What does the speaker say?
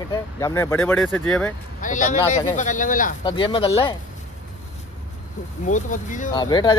हमने बड़े बड़े से जेब है तो धरना सके तो जेब में धर ले। मुंह तो मत कीजिए। हाँ बेटा।